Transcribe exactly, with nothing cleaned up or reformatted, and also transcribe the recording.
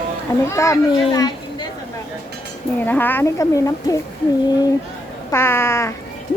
อันนี้ก็มี นี่นะคะ อันนี้ก็มีน้ำพริกมีปลา